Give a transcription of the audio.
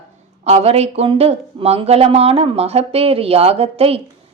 அவரை கொண்டு மங்களமான மகப்பேறு யாகத்தை.